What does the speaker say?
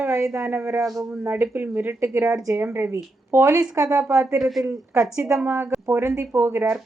வயதானவராகவும் நடிப்பில் மிரட்டுகிறார் ஜெயம் ரவி. போலீஸ் கதாபாத்திரத்தில் கச்சிதமாக பொருந்தி போகிறார்.